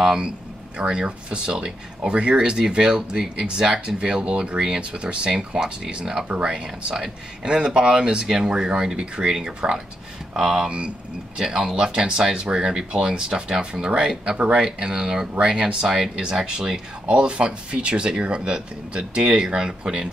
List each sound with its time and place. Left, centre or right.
0.0 s speech: centre
6.5 s speech: centre